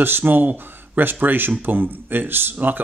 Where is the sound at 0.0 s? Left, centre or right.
Right.